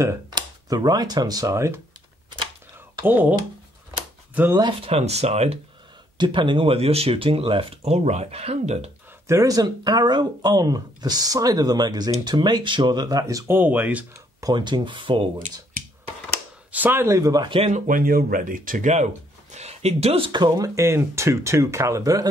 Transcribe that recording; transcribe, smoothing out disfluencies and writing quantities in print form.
The right hand side or the left hand side, depending on whether you're shooting left or right handed. There is an arrow on the side of the magazine to make sure that that is always pointing forwards. Side lever back in when you're ready to go. It does come in 2.2 caliber, and